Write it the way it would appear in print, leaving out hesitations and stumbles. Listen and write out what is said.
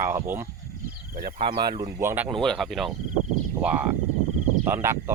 ครับผม ก็จะพามาลุ่นบวงดักหนูเลยครับพี่น้อง เพราะว่า ตอนดักต